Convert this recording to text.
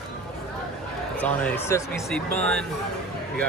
It's on a sesame seed bun. You got